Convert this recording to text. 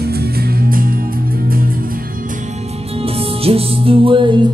It's just the way.